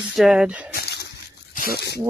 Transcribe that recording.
Dead. But